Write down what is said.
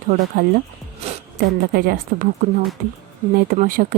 थोडं खाल्लं, त्यांना काही जास्त भूक नव्हती. नाही तर मग शक्य.